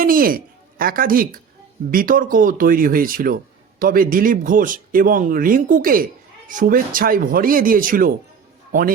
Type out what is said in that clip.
নিয়ে একাধিক বিতর্ক তৈরি হয়েছিল। তবে দিলীপ ঘোষ এবং রিঙ্কুকে শুভেচ্ছায় ভরিয়ে দিয়েছিল অনেক।